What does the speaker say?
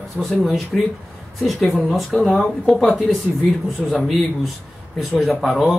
Se você não é inscrito, se inscreva no nosso canal e compartilhe esse vídeo com seus amigos, pessoas da paróquia.